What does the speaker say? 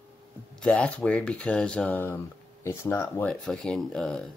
That's weird because it's not what fucking